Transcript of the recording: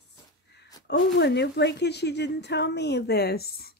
Oh, a new blanket. She didn't tell me this.